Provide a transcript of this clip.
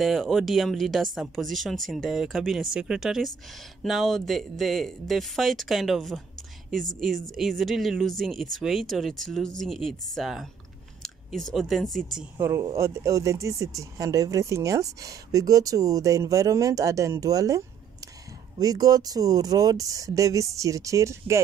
The ODM leaders some positions in the cabinet secretaries. Now the fight kind of is really losing its weight, or it's losing its authenticity or authenticity and everything else. We go to the environment, Aden Duale. We go to roads, Davis Chirchir. Guys,